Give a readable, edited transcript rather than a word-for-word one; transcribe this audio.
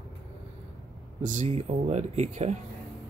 Z OLED 8K.